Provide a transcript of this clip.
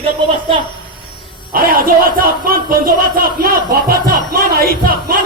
गप्प बसता? अरे, आजोबाचा अपमान, पंजोबाचा अपमान, बापाचा अपमान, आईचा अपमान.